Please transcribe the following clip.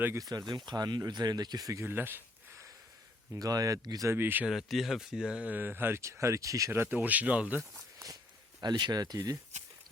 Gösterdiğim kayanın üzerindeki figürler gayet güzel bir işaretti. Hepsi de her iki işaret de orijinaldi. El işaretiydi.